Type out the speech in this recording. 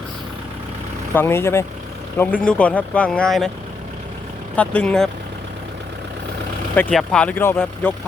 ฝั่งนี้ใช่ไหม ลองดึงดูก่อนครับว่าง่ายไหม ถ้าตึงนะครับ ไปเก็บพาอีกรอบนะครับ ยก